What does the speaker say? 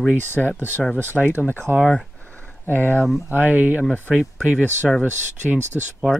Reset the service light on the car. I, in my previous service, changed the spark.